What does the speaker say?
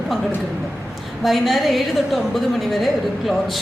പങ്കെടുക്കുന്നുണ്ട്. വൈകുന്നേരം 7 തൊട്ട് 9 മണി വരെ ഒരു ക്ലോത്ത്.